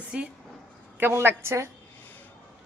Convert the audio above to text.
কেমন লাগছে?